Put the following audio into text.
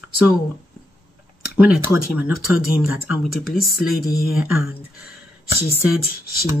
So when I called him and I told him that I'm with the police lady here, and she said she